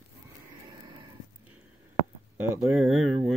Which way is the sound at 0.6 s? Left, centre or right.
Centre.